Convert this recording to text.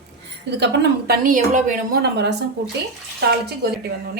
இதுக்கப்புறம் நமக்கு தண்ணி எவ்வளோ வேணுமோ நம்ம ரசம் கூட்டி தாளித்து கொதிட்டி வந்தோடனே.